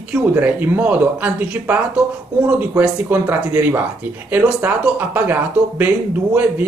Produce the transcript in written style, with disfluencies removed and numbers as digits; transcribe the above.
Chiudere in modo anticipato uno di questi contratti derivati e lo Stato ha pagato ben 2,